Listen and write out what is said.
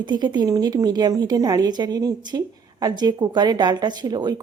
2 থেকে 3 minute medium হিটে নাড়িয়ে চাড়িয়ে নিচ্ছি। আর যে কুকারে ডালটা ছিল ওই